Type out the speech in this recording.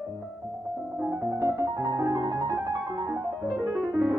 (no speech)